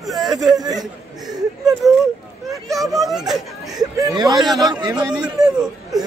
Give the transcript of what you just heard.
దయచేసి నన్ను కాపాడండి. ఏమైంది? లేదు.